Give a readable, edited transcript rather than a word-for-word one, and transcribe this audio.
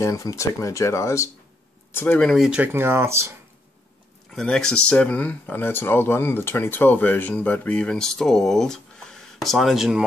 Again from TechnoJedis. Today we're going to be checking out the Nexus 7. I know it's an old one, the 2012 version, but we've installed Cyanogen.